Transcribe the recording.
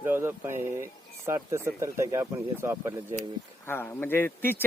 जवळजवळ 60 ते 70% आपण हेच वापरले जैविक. हा, म्हणजे 30.